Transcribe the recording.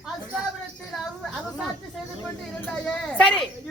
அஸ்தாபுரத்தில் அரசாட்சி செய்து கொண்டு இருந்தாயே. சரி.